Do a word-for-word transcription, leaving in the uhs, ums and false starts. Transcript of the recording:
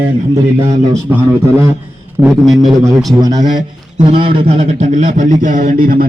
அல்ஹம்துலில்லாஹ், அல்லாஹ் சுப்ஹானஹு வ தஆலா உங்களுக்கு மேன்மேலும் மகிழ்ச்சி செய்வானாக. ரமலானுடைய காலகட்டங்களில் பள்ளிக்காக வேண்டி நம்ம.